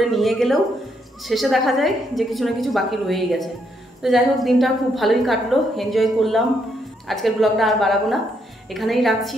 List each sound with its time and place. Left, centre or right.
0.0 s a woman's voice: centre